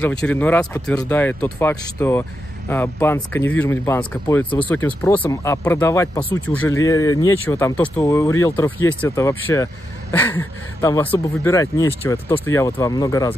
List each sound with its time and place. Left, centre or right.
0.0 s speech: centre